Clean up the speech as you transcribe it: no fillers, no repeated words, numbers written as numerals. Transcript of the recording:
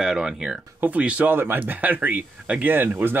On here. Hopefully you saw that my battery, again, was not